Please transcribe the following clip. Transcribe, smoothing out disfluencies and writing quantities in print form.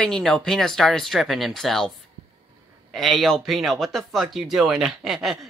And you know, Peanut started stripping himself. Hey, yo, Peanut, what the fuck you doing?